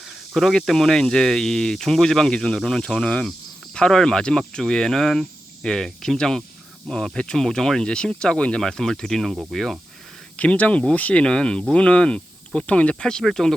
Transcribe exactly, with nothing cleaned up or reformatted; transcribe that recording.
그러기 때문에 이제 이 중부지방 기준으로는 저는 팔월 마지막 주에는 예, 김장 어, 배추 모종을 이제 심자고 이제 말씀을 드리는 거고요. 김장 무씨는 무는 보통 이제 팔십 일 정도.